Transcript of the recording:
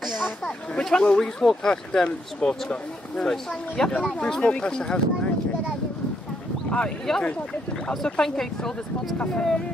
Which one? Well, we just walked past Sports Scott place. Yeah. We just walked past the House of Pancakes. Yeah. House of Pancakes or the Sports Cafe.